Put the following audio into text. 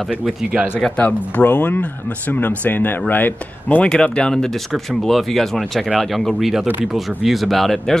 Of it with you guys. I got the Broan. I'm assuming I'm saying that right. I'm gonna link it up down in the description below if you guys want to check it out. Y'all can go read other people's reviews about it. There's